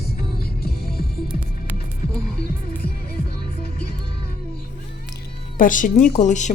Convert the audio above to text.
Перші дні, коли ще